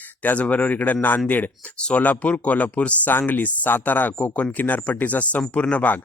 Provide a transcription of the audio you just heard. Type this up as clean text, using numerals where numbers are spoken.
त्याचबरोबर इकडे नांदेड, सोलापूर, कोल्हापूर, सांगली, सातारा, कोकण किनारपट्टीचा संपूर्ण भाग.